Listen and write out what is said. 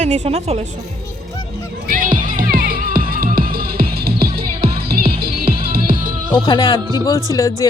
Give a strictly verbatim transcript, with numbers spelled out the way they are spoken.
নিয়ে না, চলে এসো। ওখানে আদ্রি বলছিল যে।